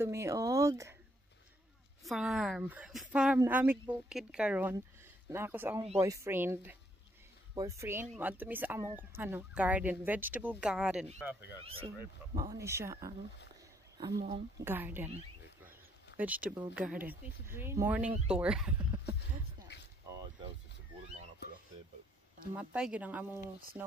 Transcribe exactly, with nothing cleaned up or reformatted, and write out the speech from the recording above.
Mi og farm. Farm na amig bukid karon. Na ako sa akong boyfriend. Boyfriend, moadto mi sa among ano, garden, vegetable garden. So, mao ni siya ang among garden. Vegetable garden. Morning tour. Oh, that was just a water line I put up there, but Matay gyud ang among snow.